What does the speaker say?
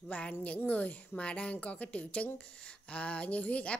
Và những người mà đang có cái triệu chứng như huyết áp.